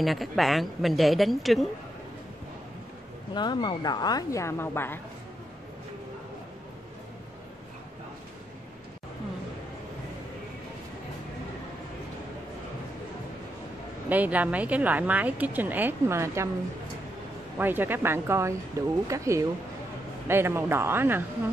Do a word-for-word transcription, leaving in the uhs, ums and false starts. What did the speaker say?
Nè các bạn, mình để đánh trứng. Nó màu đỏ và màu bạc. Đây là mấy cái loại máy KitchenAid mà Trâm quay cho các bạn coi đủ các hiệu. Đây là màu đỏ nè.